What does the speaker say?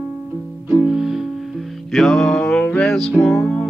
You're as warm.